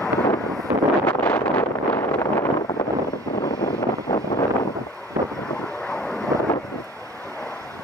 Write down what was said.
(no speech)